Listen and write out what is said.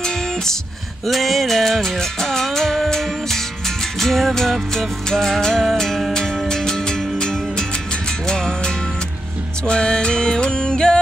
Lay down your arms, give up the fight. 121 guns.